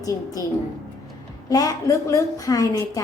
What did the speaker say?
จริงๆ และลึกๆภายในใจ